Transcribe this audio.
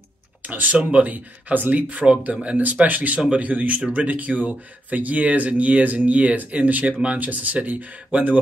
Somebody has leapfrogged them, and especially somebody who they used to ridicule for years and years and years in the shape of Manchester City when they were